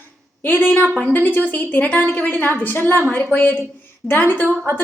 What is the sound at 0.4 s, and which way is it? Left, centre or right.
A woman's voice, left.